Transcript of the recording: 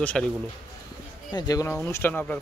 শাড়িগুলো। হ্যাঁ, যে কোনো অনুষ্ঠান আপনার।